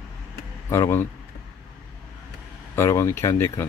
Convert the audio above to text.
Arabanın kendi ekranı.